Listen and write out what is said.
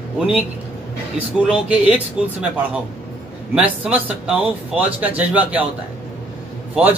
उन्हीं स्कूलों के एक स्कूल से मैं पढ़ा हूँ। मैं समझ सकता हूँ फौज का जज्बा क्या होता है। फौज।